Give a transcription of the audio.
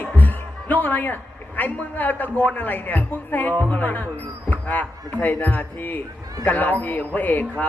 น้องอะไรอ่ะ ไอ้มึงเอาตะโกนอะไรเนี่ย มึงแซง ร้องอะไรมึง อ่ะ ไม่ใช่หน้าที่ กันร้อง หน้าที่ของพระเอกเขา